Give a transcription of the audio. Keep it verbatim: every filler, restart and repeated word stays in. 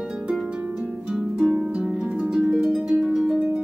(no speech)